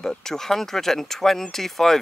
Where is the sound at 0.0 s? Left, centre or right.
Centre.